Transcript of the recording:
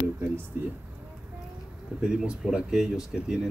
Eucaristía. Te pedimos por aquellos que tienen